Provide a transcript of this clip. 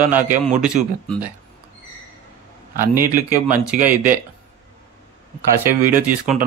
నాకేం ముడ్డు చూపిస్తుంది. అన్నిటికీ మంచిగా ఇదే. కాసేపు వీడియో తీసుకుంటున్నాను.